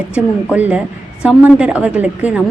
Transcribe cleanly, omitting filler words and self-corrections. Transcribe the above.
அச்சமும் கொள்ள சம்பந்தர் அவர்களுக்கு.